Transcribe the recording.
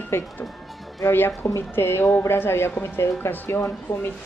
Perfecto. Había comité de obras, había comité de educación, comité.